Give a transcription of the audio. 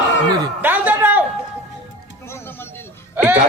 डाव द्या डाव.